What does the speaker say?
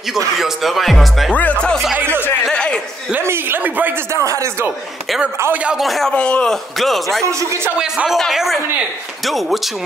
You gonna do your stuff. I ain't gonna stay. Real talk. So hey, look, hey, let me break this down how this go. All y'all gonna have on gloves, right? As soon as you get your ass knocked out, coming in. Dude, what you